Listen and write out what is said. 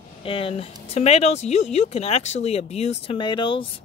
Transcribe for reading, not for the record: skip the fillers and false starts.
And tomatoes, you can actually abuse tomatoes.